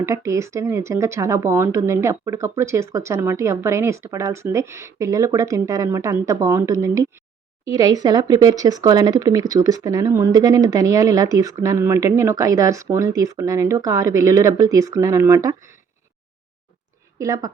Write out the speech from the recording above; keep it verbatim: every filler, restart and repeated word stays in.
Taste అనేది నిజంగా చాలా బాగుంటుందండి. అప్పటికప్పుడు చేసుకోవచ్చు అనమాట. ఎవరైనా ఇష్టపడాల్సిందే, పిల్లలు కూడా తింటారనమాట, అంత బాగుంటుందండి. ఈ రైస్ ఎలా ప్రిపేర్ చేసుకోవాలనేది ఇప్పుడు మీకు చూపిస్తున్నాను. ముందుగా నేను ధనియాలు ఇలా తీసుకున్నాను అనమాట. నేను ఒక ఐదు ఆరు స్పూన్లు తీసుకున్నానండి. ఒక ఆరు వెల్లుల్లి రెబ్బలు తీసుకున్నాను అనమాట. ఇలా.